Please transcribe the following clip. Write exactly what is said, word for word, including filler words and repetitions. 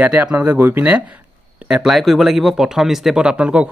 ইয়াতে আপোনালোকে গৈ পিনে এপ্লাই কৰিব লাগিব। প্ৰথম ষ্টেপত আপোনালোকক।